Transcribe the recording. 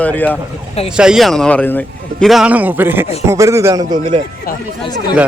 പറയുക, ഷൈ ആണെന്നാ പറയുന്നത്. ഇതാണ് മൂപ്പര്. മൂപ്പര് ഇതാണെന്ന് തോന്നുന്നില്ലേ? ഇതാ.